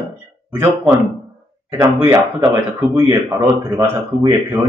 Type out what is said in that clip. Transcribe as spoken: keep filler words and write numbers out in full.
거죠. 무조건 해당 부위 아프다고 해서 그 부위에 바로 들어가서 그 부위에 변